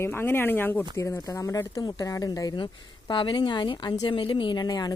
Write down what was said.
അങ്ങനെയാണ് ഞാൻ കൊടുത്തിരുന്നത് കേട്ടോ. നമ്മുടെ അടുത്ത് മുട്ടനാട് ഉണ്ടായിരുന്നു. അപ്പോൾ അവന് ഞാൻ 5 ml മീനെണ്ണയാണ്